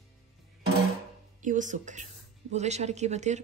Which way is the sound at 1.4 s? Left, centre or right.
Right.